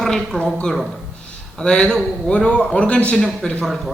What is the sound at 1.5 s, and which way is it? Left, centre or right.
A man's voice, centre.